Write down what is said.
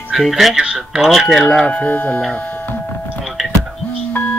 ठीक है, ओके, अल्लाह हाफिज़, अल्लाह हाफिज़। ओके।